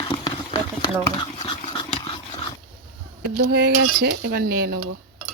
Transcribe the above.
নেবো। সেদ্ধ হয়ে গেছে, এবার নিয়ে নেবো।